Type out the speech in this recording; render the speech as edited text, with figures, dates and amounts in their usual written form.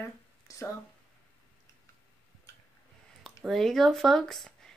So there you go, folks.